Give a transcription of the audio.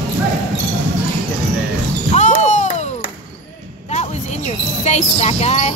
Get in there. Oh! That was in your face, that guy.